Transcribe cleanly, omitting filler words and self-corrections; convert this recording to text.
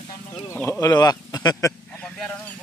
Olo, Bang.